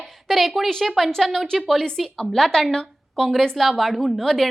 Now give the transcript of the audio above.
तर 1995ची पॉलिसी अंमलात आणणं, काँग्रेसला वाढू न देणं.